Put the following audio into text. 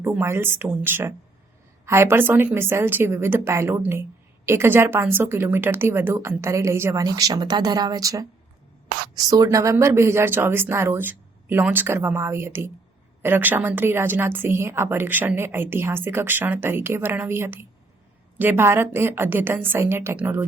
Milestone છે. Hypersonic missile, જે વિવિધ પેલોડને 1500 કિલોમીટરથી વધુ અંતરે લઈ જવાની ક્ષમતા ધરાવે છે, 16 નવેમ્બર 2024ના રોજ લોન્ચ કરવામાં આવી હતી. રક્ષામંત્રી રાજનાથસિંહે આ પરીક્ષણને ઐતિહાસિક ક્ષણ તરીકે વર્ણવી હતી, જે ભારતને અદ્યતન સૈન્ય ટેકનોલોજી.